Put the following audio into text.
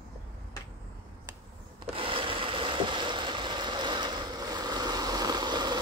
(no speech)